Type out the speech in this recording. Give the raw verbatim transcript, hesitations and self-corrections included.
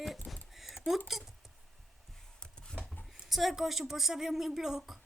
No ty. Co za gościu postawił mi blok?